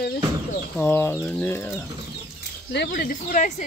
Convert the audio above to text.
Oh, ini. Lebu di fura.